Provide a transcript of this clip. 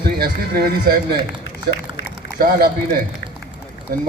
Shri SD Trivedi સાહેબને શાલ આપીને સન્માન.